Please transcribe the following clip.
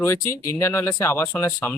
রয়েছি ইন্ডিয়ান অয়েলের আবাসনের সামনে।